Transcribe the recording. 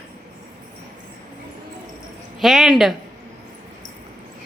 Hand.